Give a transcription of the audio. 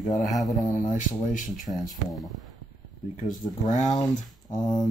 You got to have it on an isolation transformer because the ground on